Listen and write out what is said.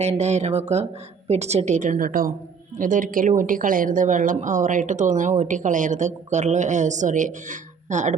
അതിന്റെ അരവൊക്കെ പിടിച്ചിട്ടിട്ടുണ്ട് കേട്ടോ. ഇതൊരിക്കലും ഊറ്റി കളയരുത്. വെള്ളം ഓവറായിട്ട് തോന്നുക ഊറ്റി കളയരുത്. കുക്കറിൽ, സോറി.